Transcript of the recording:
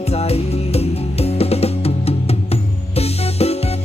ใจ